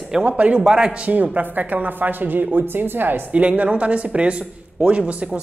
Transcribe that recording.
É um aparelho baratinho para ficar aquela na faixa de R$ 800. Ele ainda não está nesse preço. Hoje você consegue